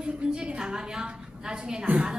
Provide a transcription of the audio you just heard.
움직여 나가면 나중에 많은